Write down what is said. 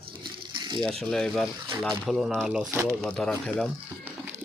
কি আসলে এবার লাভ হলো না লস হলো বা ধরা খেলাম।